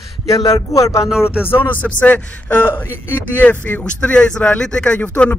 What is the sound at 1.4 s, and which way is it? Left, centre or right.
Speech, left.